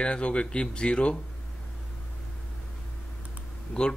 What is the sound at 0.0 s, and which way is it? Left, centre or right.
Speech, left.